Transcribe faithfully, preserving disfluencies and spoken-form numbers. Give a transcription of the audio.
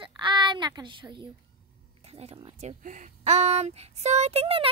I'm not gonna show you because I don't want to. Um, so I think the next